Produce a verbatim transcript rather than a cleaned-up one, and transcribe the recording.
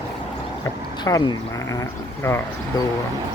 กับท่านนะฮะก็ดู